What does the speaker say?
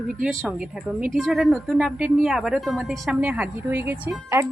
ভিডিওর সঙ্গে থাকো। মিঠিঝোরার নতুন আপডেট নিয়ে আবারও তোমাদের সামনে হাজির হয়ে গেছি।